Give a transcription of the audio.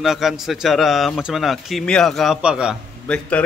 Gunakan secara macam mana? Kimia ke apakah? Bakteri.